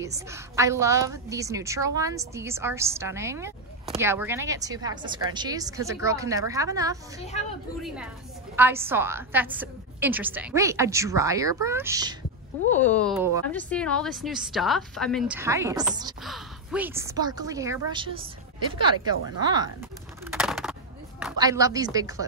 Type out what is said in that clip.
I love these neutral ones. These are stunning. Yeah, we're gonna get 2 packs of scrunchies because a girl can never have enough. They have a booty mask. I saw. That's interesting. Wait, a dryer brush? Ooh, I'm just seeing all this new stuff. I'm enticed. Wait, sparkly hairbrushes? They've got it going on. I love these big clips.